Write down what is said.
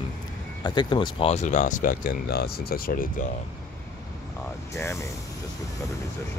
I think the most positive aspect, and since I started jamming just with other musicians.